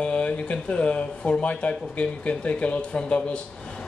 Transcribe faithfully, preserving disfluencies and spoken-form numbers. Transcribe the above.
Uh, you can, uh, for my type of game, you can take a lot from doubles.